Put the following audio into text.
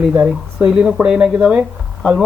ಹೇಳಿದ್ದಾರೆ. ಸೊ ಇಲ್ಲಿನೂ ಕೂಡ ಏನಾಗಿದ್ದಾವೆ? ಆಲ್ಮೋಸ್ಟ್.